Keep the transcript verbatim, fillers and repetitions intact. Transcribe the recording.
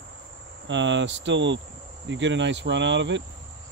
Uh, still, you get a nice run out of it.